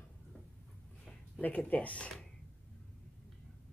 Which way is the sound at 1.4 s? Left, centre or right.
Left.